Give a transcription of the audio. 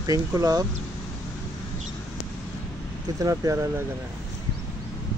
Pink गुलाब कितना प्यारा लग रहा है।